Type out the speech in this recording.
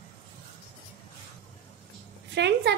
friends, आप